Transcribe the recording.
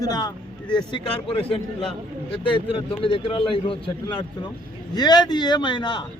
ఇది SC corporation పెద్ద ఎత్తున 9 ఎకరాల్లో ఈరోజు చెట్లు నాటుతున్నాం. ఏది ఏమైనా.